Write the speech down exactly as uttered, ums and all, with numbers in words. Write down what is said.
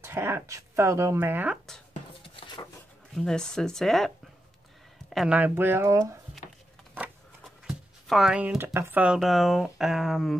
Attach photo mat. This is it. And I will find a photo um,